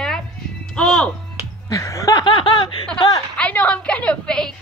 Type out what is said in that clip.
Oh! I know I'm kind of fake.